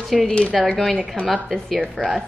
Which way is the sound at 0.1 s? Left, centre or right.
Centre.